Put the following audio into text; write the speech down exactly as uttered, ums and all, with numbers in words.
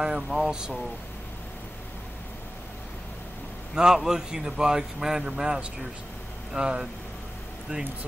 I am also not looking to buy Commander Masters uh, things.